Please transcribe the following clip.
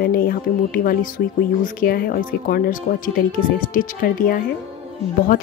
मैंने यहाँ पे मोटी वाली सुई को यूज़ किया है और इसके कॉर्नर्स को अच्छी तरीके से स्टिच कर दिया है। बहुत।